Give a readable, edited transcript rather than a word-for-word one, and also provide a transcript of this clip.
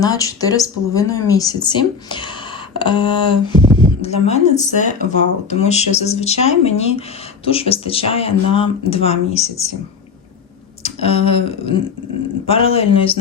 На 4,5 місяці. Для мене це вау, тому що зазвичай мені туш вистачає на 2 місяці. Паралельно із